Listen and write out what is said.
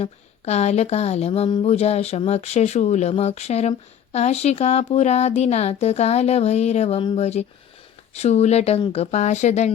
कालकालमम्बुजाशमक्षशूलमक्षरं काशिकापुराधिनाथ कालभैरवं भजे. शूलटङ्कपाशदण्ड.